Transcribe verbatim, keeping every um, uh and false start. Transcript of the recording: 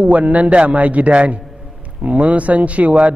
Wannan dama gida ne, mun san cewa.